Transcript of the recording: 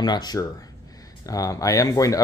I'm not sure. I am going to